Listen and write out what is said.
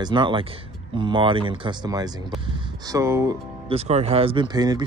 It's not like modding and customizing. So this car has been painted.